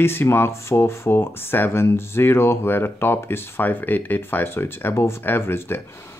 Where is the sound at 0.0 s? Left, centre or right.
Left.